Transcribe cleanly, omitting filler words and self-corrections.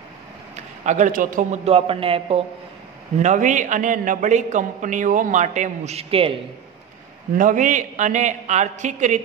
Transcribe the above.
આગળ ચોથો મુદ્દો આપણને આપ્યો, નવી અને નબળી કંપનીઓ માટે મુશ્કેલ. નવી અને આર્થિક રીતે.